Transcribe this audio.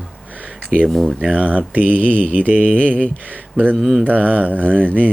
യമുനാ തീരേ വൃന്ദാവനേ.